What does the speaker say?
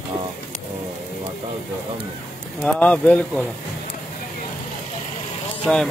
ہاں، بالکل۔